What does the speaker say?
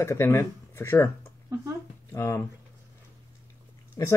Like a Thin Mint, for sure. It's